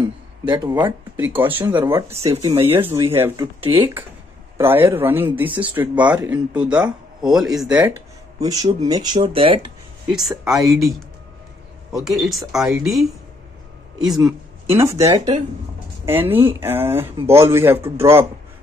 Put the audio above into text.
That what precautions or what safety measures we have to take prior running this strut bar into the hole is that we should make sure that its ID, okay, its ID is enough that any ball we have to drop.